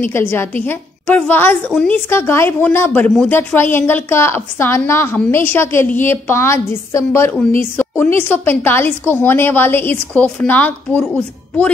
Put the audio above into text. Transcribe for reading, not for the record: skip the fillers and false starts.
निकल जाती है। परवाज़ 19 का गायब होना बरमूदा ट्रायंगल का अफसाना हमेशा के लिए 5 दिसंबर 1945 को होने वाले इस खौफनाक पुर।